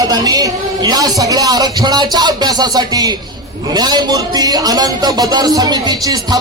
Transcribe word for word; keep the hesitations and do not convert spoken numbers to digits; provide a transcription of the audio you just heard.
या सगळ्या आरक्षणाच्या अभ्यासासाठी न्यायमूर्ती अनंत बदर समितीची स्थापना.